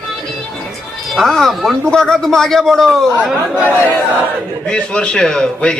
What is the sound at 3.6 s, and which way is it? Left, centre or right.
Speech, right.